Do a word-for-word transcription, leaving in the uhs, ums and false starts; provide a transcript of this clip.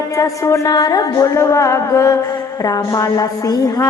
सोनार बोलवा ग. रामाला सिंहा.